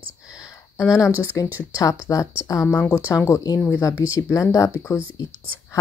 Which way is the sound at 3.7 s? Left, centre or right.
Left.